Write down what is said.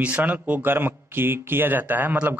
मिश्रण को गर्म किया जाता है, मतलब।